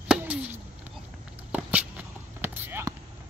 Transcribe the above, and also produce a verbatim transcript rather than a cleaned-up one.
Yeah.